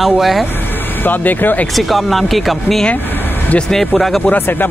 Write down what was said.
हुआ है। तो आप देख रहे हो एक्सिकॉम नाम की कंपनी है जिसने पूरा का पूरा सेटअप।